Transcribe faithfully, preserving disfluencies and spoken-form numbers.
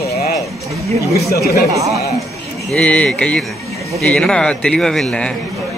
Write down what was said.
ஏய் ஏய் கையிடுற. ஏய் என்னடா தெளிவாகவே இல்லை.